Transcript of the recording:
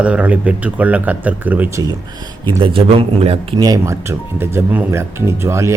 பெற்றுக்கொள்ள கர்த்தர் கிருபை செய்யும். இந்த ஜெபம் உங்களை அக்கினியாய் மாற்றும். இந்த ஜெபம் உங்களை அக்கினி ஜுவாலியாய்.